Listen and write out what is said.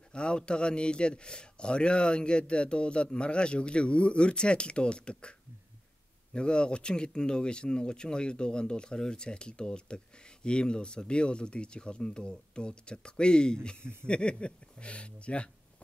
Аавтайгаа нийлээд орой ингээд дуулаад маргааш өглөө өр цайтал дуулдаг. Нөгөө 30 хэдэн дууг чинь 32 дуугаан дуулахаар өөр цайтал дуулдаг. Ийм л улсууд би бол тэгж их олон дуу дуулж чадахгүй. За.